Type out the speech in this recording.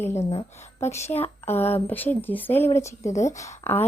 ഇല്ലെന്ന്. പക്ഷേ ജിസേൽ ഇവിടെ ചെയ്തത് ആ